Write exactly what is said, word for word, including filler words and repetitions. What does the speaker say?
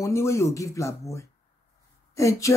Money wey you give black boy. Enjoy.